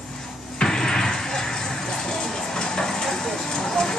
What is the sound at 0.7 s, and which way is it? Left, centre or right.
Music, centre.